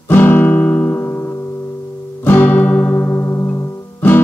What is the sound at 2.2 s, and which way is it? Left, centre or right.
Music, left.